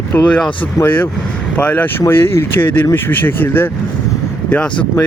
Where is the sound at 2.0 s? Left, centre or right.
Left.